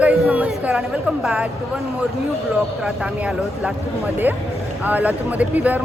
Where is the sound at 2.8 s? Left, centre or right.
Centre.